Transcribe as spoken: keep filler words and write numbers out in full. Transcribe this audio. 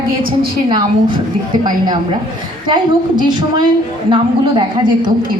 গিয়েছেন সে নামও দেখতে পাই না আমরা। যাই হোক, যে সময় নামগুলো দেখা যেত।